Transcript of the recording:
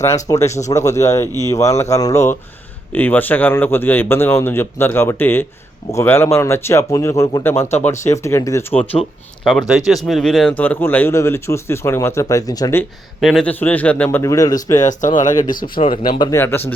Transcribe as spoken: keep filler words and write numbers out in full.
Transportations కూడా కొద్దిగా ఈ వానల కాలంలో, ఈ వర్షాకాలంలో కొద్దిగా ఇబ్బందిగా ఉందని చెప్తున్నారు. కాబట్టి ఒకవేళ మనం నచ్చి ఆ పుంజుని కొనుక్కుంటే మనతో పాటు సేఫ్టీగా ఇంటికి తెచ్చుకోవచ్చు. కాబట్టి దయచేసి మీరు వీలైనంత వరకు లైవ్లో వెళ్ళి చూసి తీసుకోవడానికి మాత్రమే ప్రయత్నించండి. నేనైతే సురేష్ గారి నెంబర్ని వీడియో డిస్ప్లే చేస్తాను. అలాగే డిస్క్రిప్షన్లో నెంబర్ని, అడ్రస్.